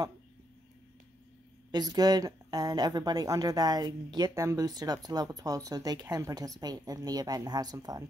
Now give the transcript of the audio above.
Is good, and everybody under that, get them boosted up to level 12 so they can participate in the event and have some fun.